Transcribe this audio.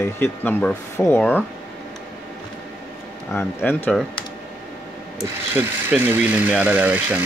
Hit number 4 and enter, it should spin the wheel in the other direction.